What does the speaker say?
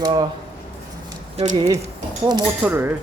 여기 홈 오토를.